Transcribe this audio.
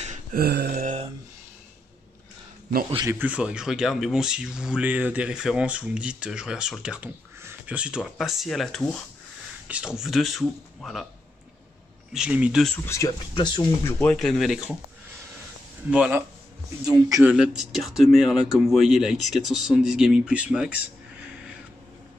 Non, je l'ai plus, faudrait que je regarde. Mais bon, si vous voulez des références, vous me dites, je regarde sur le carton. Puis ensuite, on va passer à la tour qui se trouve dessous. Voilà. Je l'ai mis dessous parce qu'il n'y a plus de place sur mon bureau avec le nouvel écran. Voilà. Donc la petite carte mère là, comme vous voyez, la X470 Gaming Plus Max.